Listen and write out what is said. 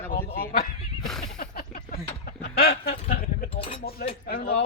ออกไป ออกให้หมดเลย ให้มันออก